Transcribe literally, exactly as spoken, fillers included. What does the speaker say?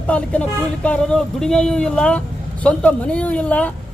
ತಾಲೂಕಿನ ಕೂಲಿಕಾರರು ದುಡಿಮೆಯೂ ಇಲ್ಲ, ಸ್ವಂತ ಮನೆಯೂ ಇಲ್ಲ.